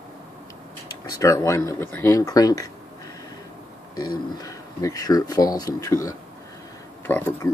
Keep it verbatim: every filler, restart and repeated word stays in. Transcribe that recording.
Start winding it with a hand crank and make sure it falls into the proper groove.